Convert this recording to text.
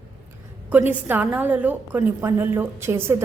కొన్ని స్థానాలలో, కొన్ని పనుల్లో చేసే.